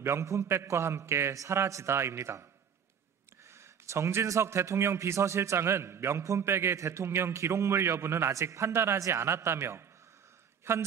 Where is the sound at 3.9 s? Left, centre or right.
Right.